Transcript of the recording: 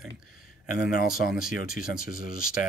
And then also on the CO2 sensors, there's a static.